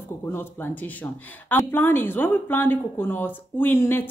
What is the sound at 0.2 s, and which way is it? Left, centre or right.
Speech, left.